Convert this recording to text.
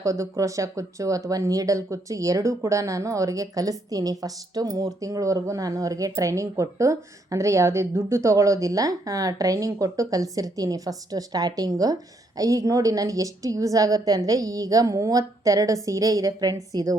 ಹಾಕೋದು ಕ್ರೋಶ ಕುಚ್ಚು ಅಥವಾ ನೀಡಲ್ ಕುಚ್ಚು ಎರಡೂ ಕೂಡ ನಾನು ಅವರಿಗೆ ಕಲಿಸ್ತೀನಿ. ಫಸ್ಟು 3 ತಿಂಗಳವರೆಗೂ ನಾನು ಅವ್ರಿಗೆ ಟ್ರೈನಿಂಗ್ ಕೊಟ್ಟು, ಅಂದರೆ ಯಾವುದೇ ದುಡ್ಡು ತೊಗೊಳ್ಳೋದಿಲ್ಲ, ಟ್ರೈನಿಂಗ್ ಕೊಟ್ಟು ಕಲಿಸಿರ್ತೀನಿ ಫಸ್ಟು ಸ್ಟಾರ್ಟಿಂಗು. ಈಗ ನೋಡಿ, ನನಗೆ ಎಷ್ಟು ಯೂಸ್ ಆಗುತ್ತೆ ಅಂದರೆ, ಈಗ 32 ಸೀರೆ ಇದೆ ಫ್ರೆಂಡ್ಸ್ ಇದು.